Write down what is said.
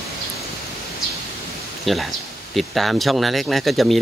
นี่แหละติดตามช่องนาเล็กนะก็จะมี